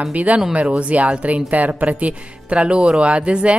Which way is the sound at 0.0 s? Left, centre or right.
Right.